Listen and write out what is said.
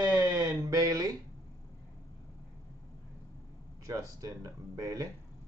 Bailey. Justin Bailey.